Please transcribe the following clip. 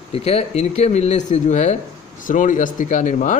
ठीक है, इनके मिलने से जो है श्रोणि अस्थि का निर्माण।